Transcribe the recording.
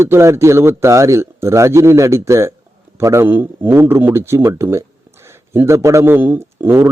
1976இல் ரஜினி நடித்த படம் 3 முடிச்சு மட்டுமே. இந்த படமும் 100